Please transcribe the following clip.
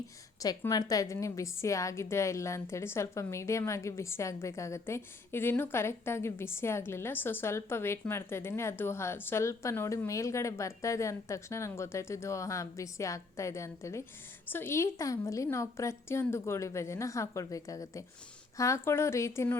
Check ಮಾಡ್ತಾ ಇದ್ದೀನಿ ಬಿಸಿ ಆಗಿದೆ ಇಲ್ಲ ಅಂಥೇಳಿ. ಸ್ವಲ್ಪ ಮೀಡಿಯಮ್ ಆಗಿ ಬಿಸಿ ಆಗಬೇಕಾಗತ್ತೆ. ಇದಿನ್ನೂ ಕರೆಕ್ಟಾಗಿ ಬಿಸಿ ಆಗಲಿಲ್ಲ. ಸೊ ಸ್ವಲ್ಪ ವೇಟ್ ಮಾಡ್ತಾಯಿದ್ದೀನಿ. ಅದು ಸ್ವಲ್ಪ ನೋಡಿ ಮೇಲ್ಗಡೆ ಬರ್ತಾಯಿದೆ ಅಂದ ತಕ್ಷಣ ನಂಗೆ ಗೊತ್ತಾಯಿತು ಇದು ಬಿಸಿ ಆಗ್ತಾಯಿದೆ ಅಂಥೇಳಿ. ಸೊ ಈ ಟೈಮಲ್ಲಿ ನಾವು ಪ್ರತಿಯೊಂದು ಗೋಳಿ ಬಜೆನ ಹಾಕ್ಕೊಳ್ಬೇಕಾಗತ್ತೆ. ಹಾಕೊಳ್ಳೋ ರೀತಿನೂ.